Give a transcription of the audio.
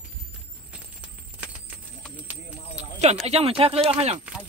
ចាំអីចឹងមិនឆេះខ្លេអស់ហើយចឹង។